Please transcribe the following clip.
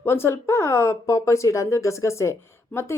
ಒಂದು ಸ್ವಲ್ಪ ಪಾಪಾಯ್ ಸೀಡ್ ಅಂದರೆ ಗಸಗಸೆ ಮತ್ತು.